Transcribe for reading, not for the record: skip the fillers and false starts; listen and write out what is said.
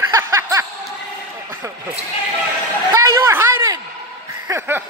Hey, you were hiding!